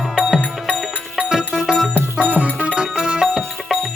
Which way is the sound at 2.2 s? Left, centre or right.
Right.